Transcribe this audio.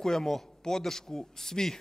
Očekujemo podršku svih.